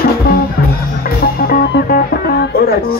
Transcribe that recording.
Alright.